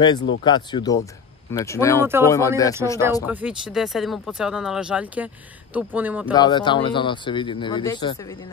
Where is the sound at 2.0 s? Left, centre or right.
Centre.